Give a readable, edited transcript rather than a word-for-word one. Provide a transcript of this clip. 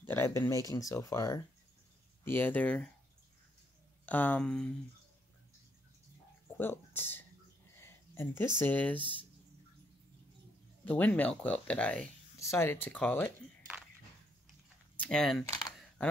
that I've been making so far. The other quilt. And this is the windmill quilt that I decided to call it. And I